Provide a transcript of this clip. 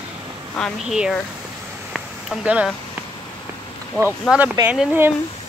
I'm here. I'm gonna, well, not abandon him.